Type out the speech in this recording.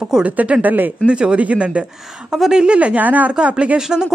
അപ്പോൾ കൊടുത്തിട്ടുണ്ടല്ലേ എന്ന് ചോദിക്കുന്നുണ്ട്. അപ്പോൾ ഇല്ലില്ല, ഞാൻ ആർക്കും ആപ്ലിക്കേഷനൊന്നും